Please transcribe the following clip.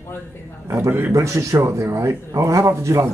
But it should show it there, right? Oh, how about the July?